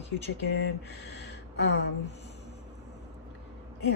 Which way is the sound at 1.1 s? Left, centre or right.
Left.